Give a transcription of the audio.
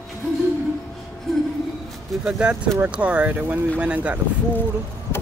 We forgot to record when we went and got the food.